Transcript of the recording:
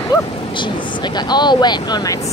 Jeez, I got all wet on my